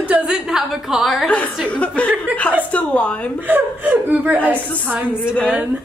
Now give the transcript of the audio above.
Doesn't have a car, has to Uber. Has to Lime. Uber X times 10.